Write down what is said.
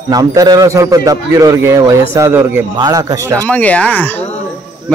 ನಮ್ಮ ಥರ ಎಲ್ಲ ಸ್ವಲ್ಪ ದಪ್ಪಗಿರೋರ್ಗೆ, ವಯಸ್ಸಾದವ್ರಿಗೆ ಭಾಳ ಕಷ್ಟ. ನಮ್ಮಂಗೆಯಾ?